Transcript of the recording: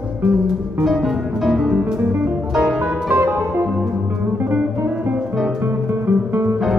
(no speech)